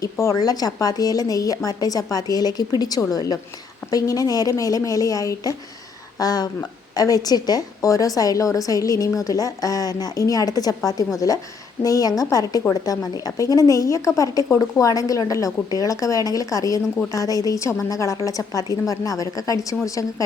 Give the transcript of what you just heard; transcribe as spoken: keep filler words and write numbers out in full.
ഇപ്പോൾ ഉള്ള ചപ്പാത്തിയിലെ നെയ്യ് മറ്റേ ചപ്പാത്തിയിലേക്ക് പിടിച്ചോളുമല്ലോ. അപ്പോൾ ഇങ്ങനെ നേരെ മേലെ മേലെയായിട്ട് വെച്ചിട്ട് ഓരോ സൈഡിൽ ഓരോ സൈഡിൽ ഇനി മുതൽ ഇനി അടുത്ത ചപ്പാത്തി മുതൽ നെയ്യ് അങ്ങ് പുരട്ടി കൊടുത്താൽ മതി. അപ്പോൾ ഇങ്ങനെ നെയ്യൊക്കെ പുരട്ടി കൊടുക്കുവാണെങ്കിലുണ്ടല്ലോ, കുട്ടികളൊക്കെ വേണമെങ്കിൽ കറിയൊന്നും കൂട്ടാതെ ഇത് ഈ ചുമന്ന കളറുള്ള ചപ്പാത്തി എന്ന് പറഞ്ഞാൽ അവരൊക്കെ കടിച്ച് മുറിച്ചങ്ങ്.